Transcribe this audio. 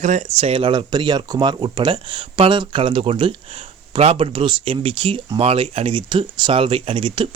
நகர செயலாளர் பெரியார் குமார் உட்பட பலர் கலந்து கொண்டு ராபர்ட் புரூஸ் எம்பிக்கு மாலை அணிவித்து சால்வை அணிவித்து.